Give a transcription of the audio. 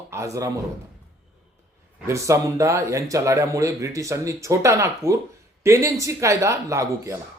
अजरामर होता. बिरसा मुंडा यांच्या लढ्यामुळे ब्रिटिशांनी छोटा नागपूर टेनेन्सी कायदा लागू केला.